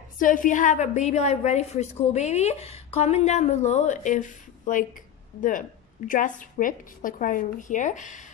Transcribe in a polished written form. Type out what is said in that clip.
So if you have a Babylife ready for school baby, comment down below if like the dress ripped, like right over here.